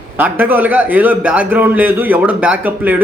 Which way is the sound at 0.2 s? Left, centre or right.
Centre.